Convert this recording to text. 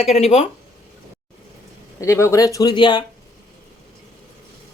কেটে নিব। এই যে করে ছুরি দিয়া।